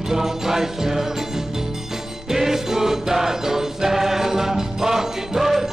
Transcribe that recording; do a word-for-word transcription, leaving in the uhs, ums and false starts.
Compaixão. Escuta, donzela, ó que dor.